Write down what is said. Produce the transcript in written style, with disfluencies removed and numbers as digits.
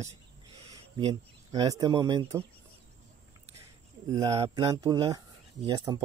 Bien, a este momento la plántula ya está un